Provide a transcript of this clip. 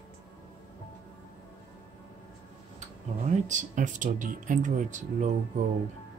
Alright, after the Android logo,